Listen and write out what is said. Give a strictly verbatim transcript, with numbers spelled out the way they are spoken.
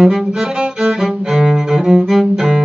(no speech)